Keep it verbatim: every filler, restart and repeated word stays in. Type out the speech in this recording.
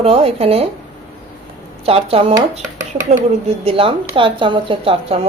এখানে চার চামচ শুকনো গুঁড়ো দুধ দিলাম, চার চামচের চার চামচ।